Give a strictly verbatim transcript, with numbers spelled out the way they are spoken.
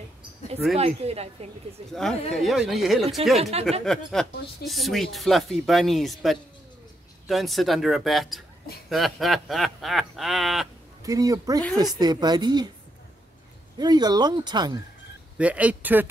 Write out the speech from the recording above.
Really? It's quite good, I think, because it, Okay, yeah, you know, your hair looks good. Sweet, fluffy bunnies, but don't sit under a bat. Getting your breakfast there, buddy. Yeah, you got a long tongue. There are eight turtles.